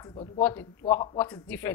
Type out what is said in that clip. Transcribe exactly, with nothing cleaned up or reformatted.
But what, what, what is different?